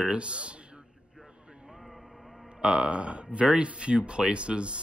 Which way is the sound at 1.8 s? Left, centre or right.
Centre.